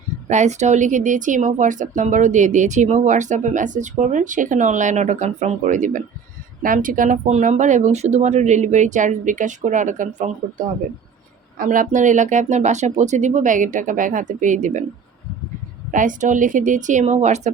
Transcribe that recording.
প্রাইসটাও লিখে দিয়েছি, ইমো হোয়াটসঅ্যাপ নাম্বারও দিয়ে দিয়েছি। ইমো হোয়াটসঅ্যাপে মেসেজ করবেন, সেখানে online order confirm করে দিবেন। নাম, ঠিকানা, ফোন নাম্বার এবং শুধুমাত্র ডেলিভারি চার্জ বিকাশ করে অর্ডার কনফার্ম করতে হবে। আমরা আপনার এলাকায় আপনার বাসা পৌঁছে দিব, ব্যাগের টাকা ব্যাগ হাতে পেয়ে দিবেন। প্রাইসটাও লিখে দিয়েছি, ইমো হোয়াটসঅ্যাপ।